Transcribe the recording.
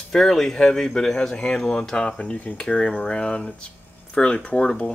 Fairly heavy, but it has a handle on top and you can carry them around. It's fairly portable.